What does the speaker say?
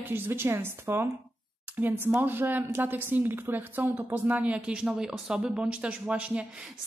Jakieś zwycięstwo. Więc może dla tych singli, które chcą, to poznanie jakiejś nowej osoby, bądź też właśnie